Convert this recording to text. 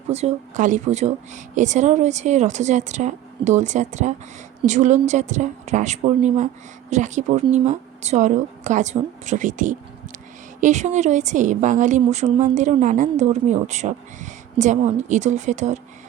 পুজো, কালী পুজো, এছাড়াও রয়েছে রথযাত্রা, দোলযাত্রা, ঝুলনযাত্রা, রাস পূর্ণিমা, রাখি পূর্ণিমা, চড়ক, গাজন প্রভৃতি। এর সঙ্গে রয়েছে বাঙালি মুসলমানদেরও নানান ধর্মীয় উৎসব, যেমন ঈদ উল ফিতর।